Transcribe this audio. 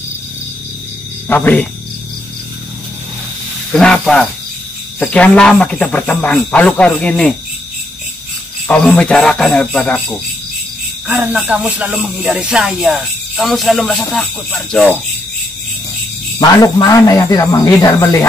Tapi kenapa sekian lama kita berteman, palu karung ini kau membicarakan kepadaku? Karena kamu selalu menghindari saya. Kamu selalu merasa takut, Parjo. Makhluk mana yang tidak menghindar melihat?